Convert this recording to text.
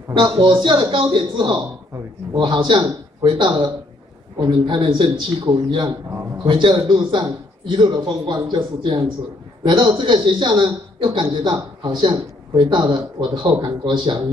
那我下了高铁之后，我好像回到了我们台南县七股一样，回家的路上一路的风光就是这样子。来到这个学校呢，又感觉到好像回到了我的后港国小一。